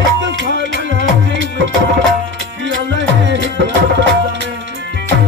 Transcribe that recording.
هڪ سال لاءِ جيو.